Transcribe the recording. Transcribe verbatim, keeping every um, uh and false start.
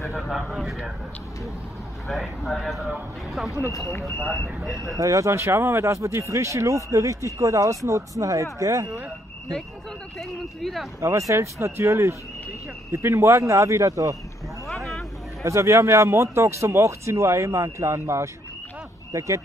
Na ja, dann schauen wir mal, dass wir die frische Luft noch richtig gut ausnutzen heute, gell? Ja. Nächsten Sonntag sehen wir uns wieder. Aber selbst natürlich. Sicher. Ich bin morgen auch wieder da. Morgen. Also wir haben ja montags um achtzehn Uhr immer einen kleinen Marsch. Ah. Der geht.